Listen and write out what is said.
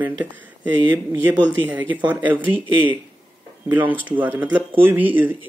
ये बोलती है कि for every a belongs to R, मतलब कोई भी।